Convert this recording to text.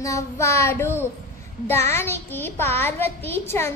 నవ్వాడు. దానికి పార్వతి.